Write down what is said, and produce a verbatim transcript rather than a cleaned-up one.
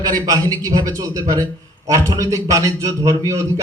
বাহিনী কিভাবে চলতে পারে, অর্থনৈতিক, বাণিজ্য, ধর্মীয় অধিকার।